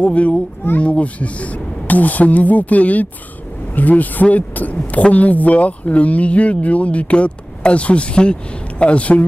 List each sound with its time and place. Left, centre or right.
0.0 s speech: left